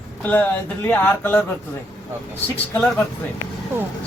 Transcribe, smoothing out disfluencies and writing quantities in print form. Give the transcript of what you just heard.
ಇದರಲ್ಲಿ ಆರು ಕಲರ್ ಬರ್ತದೆ. ಸಿಕ್ಸ್ ಕಲರ್ ಬರ್ತದೆ.